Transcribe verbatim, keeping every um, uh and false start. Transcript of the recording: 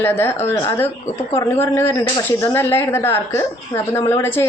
അത് അത് ഇപ്പോൾ കുറഞ്ഞ് കുറഞ്ഞ് വരുന്നുണ്ട്. പക്ഷേ ഇതൊന്നല്ലായിരുന്നു ഡാർക്ക്. അപ്പോൾ നമ്മളിവിടെ.